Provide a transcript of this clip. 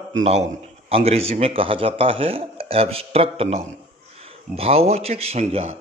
Noun अंग्रेजी में कहा जाता है एब्स्ट्रैक्ट नाउन। भाववाचक संज्ञा।